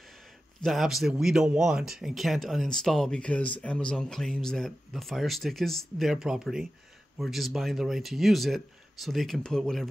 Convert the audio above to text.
The apps that we don't want and can't uninstall because Amazon claims that the Firestick is their property. We're just buying the right to use it so they can put whatever